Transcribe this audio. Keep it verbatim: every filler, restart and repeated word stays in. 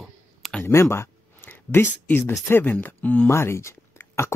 And remember, this is the seventh marriage.